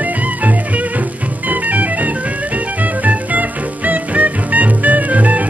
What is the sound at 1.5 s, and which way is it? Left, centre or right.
Music, right.